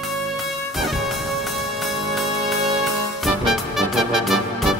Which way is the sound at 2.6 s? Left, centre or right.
Centre.